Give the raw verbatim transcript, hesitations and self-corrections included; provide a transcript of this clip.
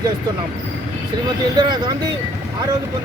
చేస్తున్నాం. శ్రీమతి ఇందిరాగాంధీ ఆ రోజు.